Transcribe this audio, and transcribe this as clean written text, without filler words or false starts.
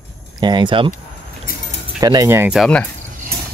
Nhà hàng xóm. Cái này nhà hàng xóm nè.